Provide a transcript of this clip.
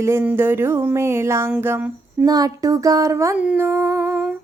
എന്തൊരു മേളാങ്കം. നാട്ടുകാർ വന്നു.